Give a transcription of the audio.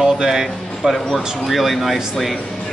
All day, but it works really nicely.